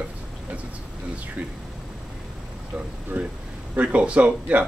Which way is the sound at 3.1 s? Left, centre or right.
Right.